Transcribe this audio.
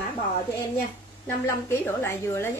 Mã bò cho em nha. 55 kg đổ lại vừa lên.